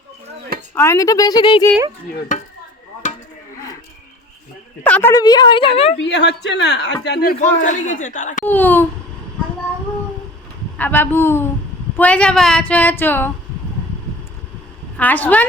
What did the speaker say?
অয়ন একটু বেশি দিয়েছি, তাড়াতাড়ি বিয়ে হয়ে যাবে। বিয়ে হচ্ছে না, আর যাদের বউ চলে গেছে তারা। আ বাবু পড়ে যাবা, আছো আছো আসবা।